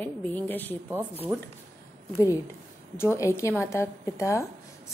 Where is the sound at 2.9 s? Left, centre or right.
Centre.